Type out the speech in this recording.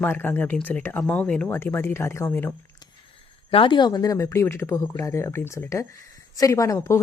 இருக்காங்க அப்படின்னு சொல்லிட்டு அம்மாவும் வேணும், அதே மாதிரி ராதிகாவும் வேணும். ராதிகா வந்து நம்ம எப்படி விட்டுட்டு போகக்கூடாது அப்படின்னு சொல்லிட்டு சரிவா நம்ம போக.